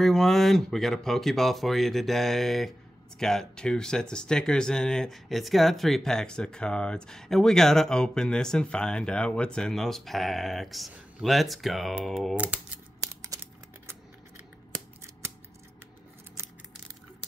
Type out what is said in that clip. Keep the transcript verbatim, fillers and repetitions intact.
Everyone, we got a Pokeball for you today. It's got two sets of stickers in it. It's got three packs of cards, and we gotta open this and find out what's in those packs. Let's go.